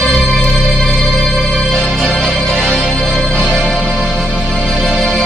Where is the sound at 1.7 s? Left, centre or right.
Centre.